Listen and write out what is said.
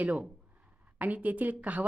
गेलो आणि तेथील कहवा.